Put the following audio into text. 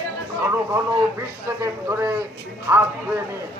ঘন ঘন 20 সেকেন্ড ধরে হাত ধুয়ে নিন।